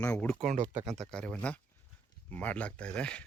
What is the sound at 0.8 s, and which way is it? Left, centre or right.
Speech, centre.